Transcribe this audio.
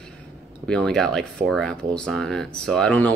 We only got like 4 apples on it, so I don't know